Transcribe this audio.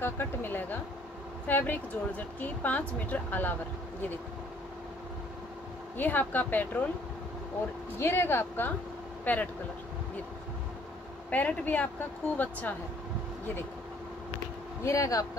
का कट मिलेगा, fabric georgette की 5 metre all over. ये देखो, ये है आपका पेट्रोल और ये रहेगा आपका पैरेट कलर। ये देखो, पैरेट भी आपका खूब अच्छा है। ये देखो, ये रहेगा आपका।